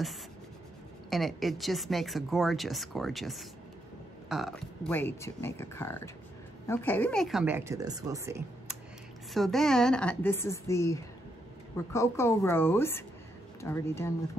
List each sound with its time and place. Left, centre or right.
1.1 s speech: centre